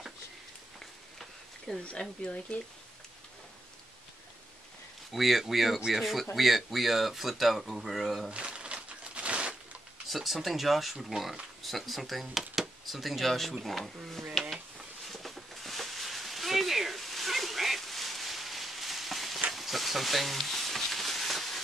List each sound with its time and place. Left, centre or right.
1.9 s speech: left
5.1 s speech: centre
8.3 s crumpling: right
10.0 s speech: centre
15.0 s a sound: centre
19.5 s frying: centre